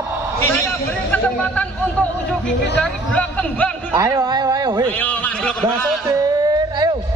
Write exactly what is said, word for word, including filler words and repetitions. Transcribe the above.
Saya beri kesempatan untuk unjuk gigi dari Blok Kembang dulu. Ayo, ayo, ayo. Hei. Ayo, Mas Blok Mbak Kembang. Sodir, ayo.